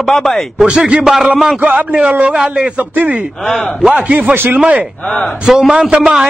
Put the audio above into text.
Baaba'ay. War shirkii baarlamaanka oo amniga looga hadlayay Sabtidii waa kii fashilmaye, sow maanta ma aha.